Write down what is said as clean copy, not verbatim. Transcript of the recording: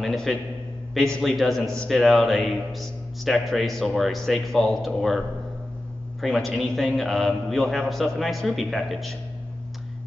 And if it basically doesn't spit out a stack trace or a segfault or pretty much anything, we'll have ourselves a nice Ruby package.